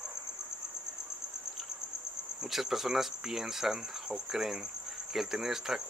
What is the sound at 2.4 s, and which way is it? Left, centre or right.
Speech, centre.